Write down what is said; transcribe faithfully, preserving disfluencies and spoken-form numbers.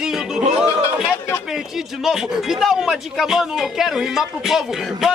Dudu, como é que eu perdi de novo? Me dá uma dica, mano, eu quero rimar pro povo. Mano,